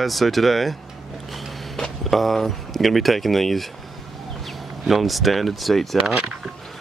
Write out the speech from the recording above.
So today, I'm going to be taking these non-standard seats out.